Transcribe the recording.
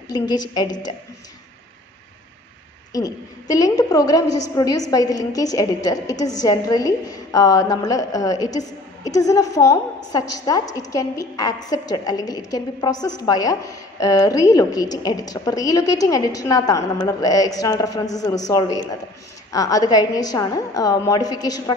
Linkage editor. ഇനി the linked program which is produced by the linkage editor, it is generally നമ്മൾ it is in a form such that it can be accepted അല്ലെങ്കിൽ it can be processed by a relocating editor. അപ്പോൾ റീലൊക്കേറ്റിംഗ് എഡിറ്ററിനകത്താണ് നമ്മൾ external references resolve ചെയ്യുന്നത്. അത് കഴിഞ്ഞ ശേഷമാണ് modification.